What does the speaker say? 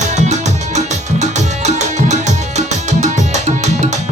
(no speech)